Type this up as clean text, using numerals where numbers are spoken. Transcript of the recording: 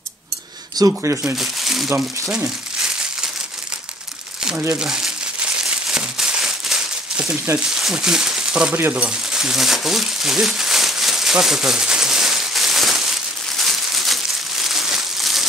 Ссылку, конечно, я дам в описании. Олега. Хотим снять мультфильм про Бредова. Не знаю, как получится. Здесь карта, кажется.